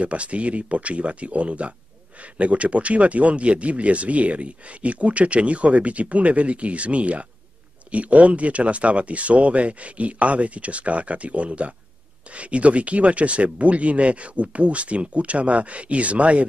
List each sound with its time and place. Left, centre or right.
0.0 s speech: right